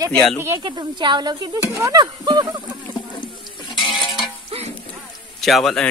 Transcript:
ये आलू। कहती है कि तुम चावलों की दुश्मन हो। चावल।